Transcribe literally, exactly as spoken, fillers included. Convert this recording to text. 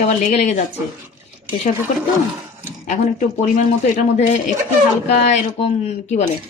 আবার লেগে লেগে যাচ্ছে প্রেশার কুকার তো। এখন একটু পরিমাণ মতো এটার মধ্যে একটু হালকা এরকম কি বলে।